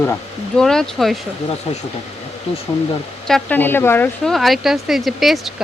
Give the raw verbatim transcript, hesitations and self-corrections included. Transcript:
জোড়া জোড়া ছয়শো। জোড়া ছয়শো টাকা, এত সুন্দর। চারটা নিলে বারোশো। আরেকটা আছে এই যে পেস্ট।